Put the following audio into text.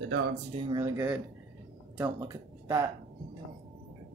The dogs are doing really good. Don't look at that. Don't.